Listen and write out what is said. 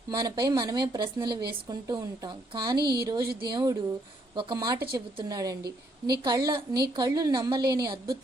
మనపై మనమే ప్రశ్నలు వేసుకుంటూ ఉంటాం. కానీ ఈరోజు దేవుడు ఒక మాట చెబుతున్నాడండి. నీ కళ్ళు నమ్మలేని అద్భుతం.